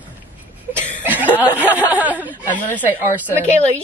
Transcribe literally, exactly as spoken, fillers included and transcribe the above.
I'm gonna say arson. Michaela, you